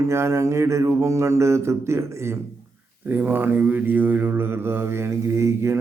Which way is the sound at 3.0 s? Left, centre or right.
Right.